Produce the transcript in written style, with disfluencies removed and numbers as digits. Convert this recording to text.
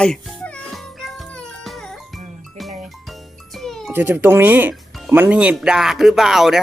เป็นไร จะตรงนี้มันหีบดากหรือเปล่าเนี่ย